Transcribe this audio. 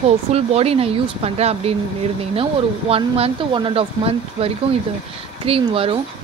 Full body நான் use பண்ணுறேன் அப்படின்னு இருந்தீங்கன்னா ஒரு 1 month 1.5 month வரைக்கும் இது க்ரீம் வரும்.